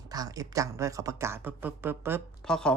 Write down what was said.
ทางเอฟจังด้วยเขาประกาศปึ๊บปึ๊บปึ๊บปึ๊บพอของ